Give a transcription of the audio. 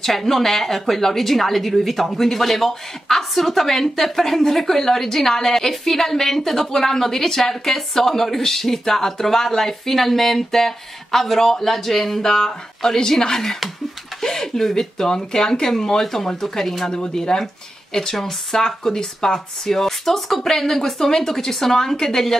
Cioè non è quella originale di Louis Vuitton, quindi volevo assolutamente prendere quella originale e finalmente dopo un anno di ricerche sono riuscita a trovarla e finalmente avrò l'agenda originale Louis Vuitton, che è anche molto molto carina, devo dire, e c'è un sacco di spazio. Sto scoprendo in questo momento che ci sono anche degli